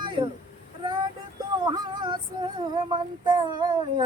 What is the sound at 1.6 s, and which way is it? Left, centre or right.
Female singing, centre.